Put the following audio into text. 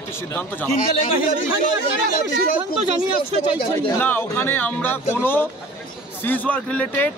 সিদ্ধান্ত জানাবো। সিদ্ধান্ত জানিয়ে আসতে চাইছেন না, ওখানে আমরা কোনো সিজ ওয়ার্ক রিলেটেড।